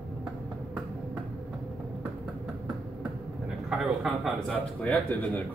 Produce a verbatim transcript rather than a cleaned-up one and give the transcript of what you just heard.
And a chiral compound is optically active, and then a